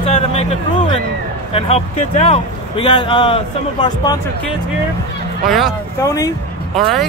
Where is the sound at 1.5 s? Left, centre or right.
Left.